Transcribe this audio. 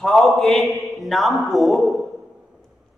भाव के नाम को।